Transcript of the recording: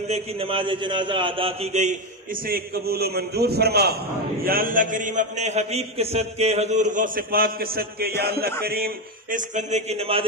की नमाज जनाजा अदा की गई, इसे कबूल व मंजूर फरमा। या अल्लाह करीम अपने हबीब के सदक़े, हजूर गौसे पाक के सदक़े, या अल्लाह करीम इस बंदे की नमाज।